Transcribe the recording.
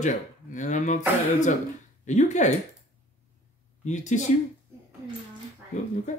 And I'm not. Are you okay? You need tissue? Yeah. No, I'm fine. You okay?